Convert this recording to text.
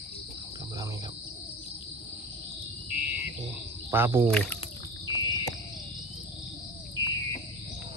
ครับ หลังนี้ครับ โอ้ ปลาบู่